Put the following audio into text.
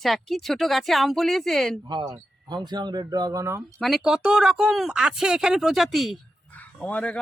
আচ্ছা, কি ছোট গাছে আম ফলিয়েছেন? হ্যাঁ, হংসং রেড ড্রাগন আম। মানে কত রকম আছে এখানে প্রজাতি? আমার এখানে।